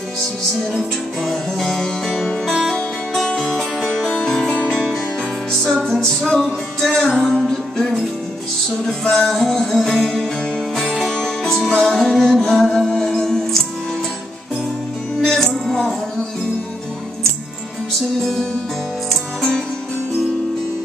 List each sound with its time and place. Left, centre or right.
0.6 s music: centre
4.1 s music: centre
15.2 s music: centre
18.2 s music: centre